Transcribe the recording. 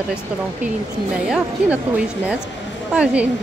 Restaurant كاينين تمايا. خدينا طويجنات، طاجين.